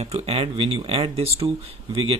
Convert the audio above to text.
Have to add. When you add these two, we get